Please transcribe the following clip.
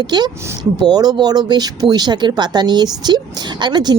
থেকে বড় বড় বেশ পুঁই শাকের পাতা নিয়ে এসেছি। একটা জিনিস।